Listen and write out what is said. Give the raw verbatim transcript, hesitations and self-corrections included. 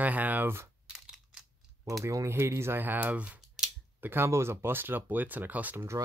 I have, well, the only Hades I have. The combo is a busted up Blitz and a custom drive.